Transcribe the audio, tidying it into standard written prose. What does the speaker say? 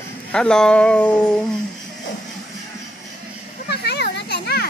Hello。爸爸还有呢，在那儿。